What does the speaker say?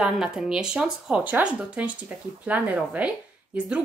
Na ten miesiąc, chociaż do części takiej planerowej jest drugi.